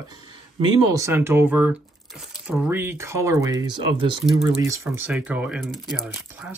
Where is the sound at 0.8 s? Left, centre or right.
Centre.